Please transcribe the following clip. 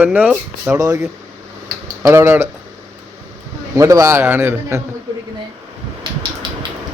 പൊന്നോ, അവിടെ നോക്കി, അവിടെ അവിടെ അവിടെ, ഇങ്ങോട്ട് വാ, കാണിയത്.